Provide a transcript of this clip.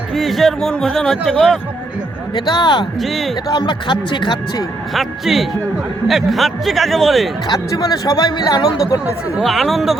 কিসের বনভোজন হচ্ছে গো? এটা জি। এটা আমরা খাচ্ছি খাচ্ছি। খাচ্ছি? এ খাচ্ছি কাকে বলে? খাচ্ছি মানে সবাই মিলে আনন্দ করতেছি। ও আনন্দ।